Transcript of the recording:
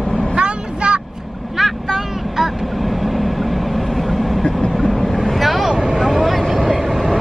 Thumbs up, not thumb up. No, I want to do it.